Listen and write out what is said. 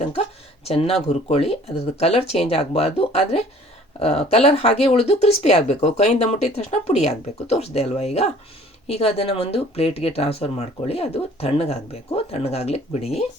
ತನಕ ಚೆನ್ನಾಗಿ ಹುರ್ಕೊಳ್ಳಿ. ಅದ್ರದ್ದು ಕಲರ್ ಚೇಂಜ್ ಆಗಬಾರ್ದು, ಆದರೆ ಕಲರ್ ಹಾಗೆ ಉಳಿದು ಕ್ರಿಸ್ಪಿ ಆಗಬೇಕು. ಕೈಯಿಂದ ಮುಟ್ಟಿದ ತಕ್ಷಣ ಪುಡಿ ಆಗಬೇಕು. ತೋರಿಸ್ದೆ ಅಲ್ವಾ ಈಗ. ಈಗ ಅದನ್ನು ಒಂದು ಪ್ಲೇಟ್ಗೆ ಟ್ರಾನ್ಸ್ಫರ್ ಮಾಡ್ಕೊಳ್ಳಿ. ಅದು ತಣ್ಣಗಾಗಬೇಕು, ತಣ್ಣಗಾಗ್ಲಿಕ್ಕೆ ಬಿಡಿ.